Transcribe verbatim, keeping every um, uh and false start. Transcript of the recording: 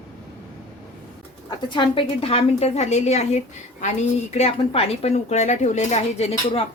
आता छानपैकी दहा मिनटं झालेली आहेत आणि इकडे आपण पाणी पण उकळायला ठेवलेलं आहे, जेणेकरून.